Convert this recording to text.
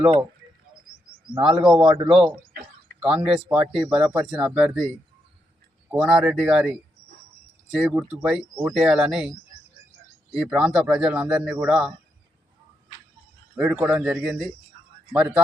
నాలుగో వార్డులో కాంగ్రెస్ పార్టీ బలపరిచిన అభ్యర్థి కోనారెడ్డి గారి చేగుర్తుపై ఓటేయాలని ఈ ప్రాంత ప్రజలందరినీ కూడా వేడుకోవడం జరిగింది. మరి.